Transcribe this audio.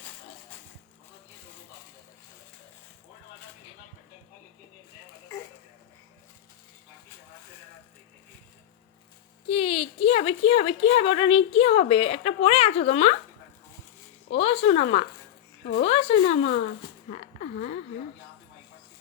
কি কি হবে, কি হবে, কি হবে ওটা নিয়ে কি হবে? একটা পড়ে আছো তো মা। ও সোনা মা, ও সোনা মা, হ্যাঁ হ্যাঁ হ্যাঁ।